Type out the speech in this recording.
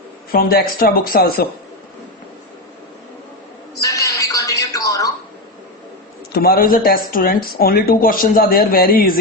From the extra books also. Sir, can we continue tomorrow? Tomorrow is a test, students. Only 2 questions are there, very easy.